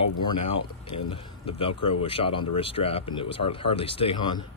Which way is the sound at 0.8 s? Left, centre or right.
Centre.